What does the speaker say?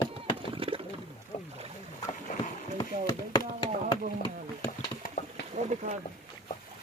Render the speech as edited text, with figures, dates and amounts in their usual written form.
वो दिखा।